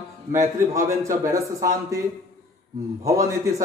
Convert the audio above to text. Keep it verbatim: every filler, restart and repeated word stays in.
मैत्री भावेन च वैरस्य शांति भवनीति।